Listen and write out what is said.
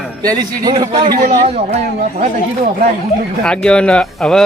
પેલી સીડી નો. આગેવાન હવે.